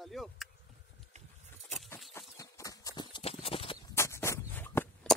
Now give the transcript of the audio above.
Salió.